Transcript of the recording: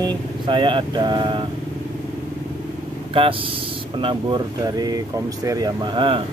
Saya ada bekas penabur dari Komstir Yamaha.